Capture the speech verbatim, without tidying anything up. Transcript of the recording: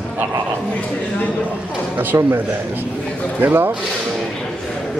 Insomma, adesso. E là.